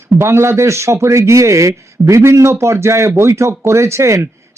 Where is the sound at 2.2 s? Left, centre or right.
Right.